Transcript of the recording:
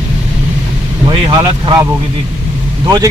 भाई हालत ख़राब हो गई थी। दो जगह।